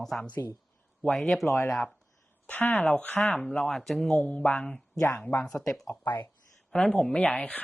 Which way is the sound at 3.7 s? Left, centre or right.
Centre.